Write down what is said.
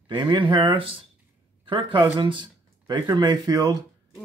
Damien Harris, Kirk Cousins, Baker Mayfield.